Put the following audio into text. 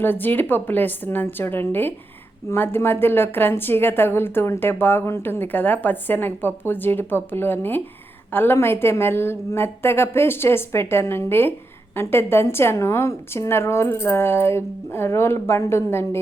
జీడిపప్పులు వేస్తున్నాను చూడండి. మధ్య మధ్యలో క్రంచీగా తగులుతూ ఉంటే బాగుంటుంది కదా పచ్చిశనగపప్పు జీడిపప్పులు అని. అల్లం అయితే మెత్తగా పేస్ట్ చేసి పెట్టానండి. అంటే దంచాను, చిన్న రోల్ బండి ఉందండి.